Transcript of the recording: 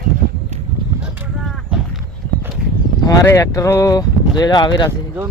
અમારે એક્ટરો જોઈ લો આવી રહ્યા છે.